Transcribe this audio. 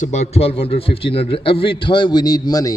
About 1,200, 1,500. Every time we need money.